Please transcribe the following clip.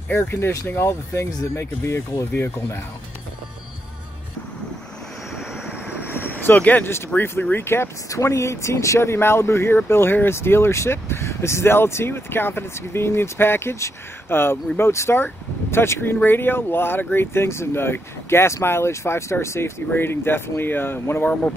Air conditioning, all the things that make a vehicle a vehicle now. So again, just to briefly recap, it's 2018 Chevy Malibu here at Bill Harris Dealership. This is the LT with the Confidence and Convenience Package. Remote start, touchscreen radio, a lot of great things, and gas mileage, 5-star safety rating, definitely one of our more